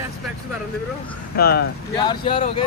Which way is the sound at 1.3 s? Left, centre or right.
Left.